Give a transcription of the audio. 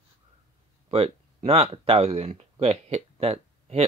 But not 1,000. I'm gonna hit